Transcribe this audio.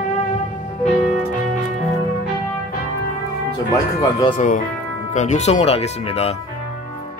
저 마이크가 안 좋아서 그러니까 육성으로 하겠습니다.